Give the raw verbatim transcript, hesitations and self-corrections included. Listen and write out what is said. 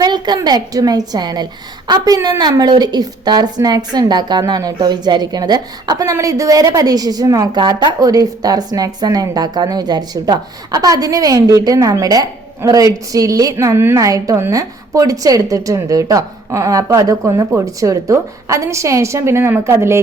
Welcome back to my channel. അപ്പോൾ ഇന്ന് നമ്മളൊരു ഇഫ്താർ സ്നാക്സ് ഉണ്ടാക്കാമെന്നാണ് കേട്ടോ വിചാരിക്കണത്. അപ്പോൾ നമ്മൾ ഇതുവരെ പരീക്ഷിച്ച് നോക്കാത്ത ഒരു ഇഫ്താർ സ്നാക്സ് തന്നെ ഉണ്ടാക്കാമെന്ന് വിചാരിച്ചു കേട്ടോ. അപ്പോൾ അതിന് വേണ്ടിയിട്ട് നമ്മുടെ റെഡ് ചില്ലി നന്നായിട്ടൊന്ന് പൊടിച്ചെടുത്തിട്ടുണ്ട് കേട്ടോ. അപ്പോൾ അതൊക്കെ ഒന്ന് പൊടിച്ചെടുത്തു. അതിന് ശേഷം പിന്നെ നമുക്കതിലേക്ക്